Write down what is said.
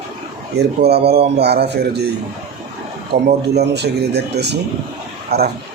এরপর আবারও আমরা আরাফের যেই কমর দুলানো সেগুলি দেখতেছি। আরাফ।